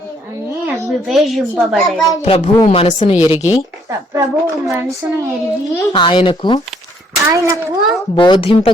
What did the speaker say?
అని వివేచింపబడెను. ప్రభువు మనసును ఎరిగి, ప్రభువు మనసును ఎరిగి, ఆయనకు ఆయనకు బోధింప.